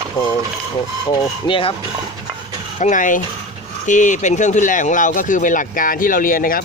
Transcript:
โอโอโอเนี่ยครับ ข้างใน ที่เป็นเครื่องทุ่นแรงของเราก็คือเป็นหลักการที่เราเรียนนะครับ